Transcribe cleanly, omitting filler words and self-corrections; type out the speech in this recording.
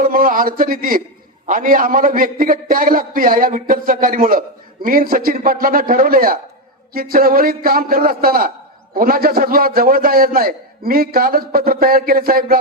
म्हणून अडचण येते आणि आम्हाला व्यक्तिगत टॅग लागतो या विठ्ठल सहकारीमुळं. मी आणि सचिन पाटलांना ठरवलं या की चळवळीत काम करत असताना कुणाच्या सजवा जवळ जायचं नाही. मी कालच पत्र तयार केले साहेब.